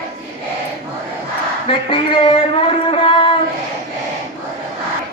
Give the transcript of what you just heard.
Vetrivel Muruga.